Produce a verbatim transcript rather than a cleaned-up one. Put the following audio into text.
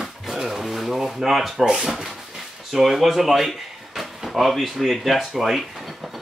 I don't even know. No, it's broken. So it was a light, obviously a desk light.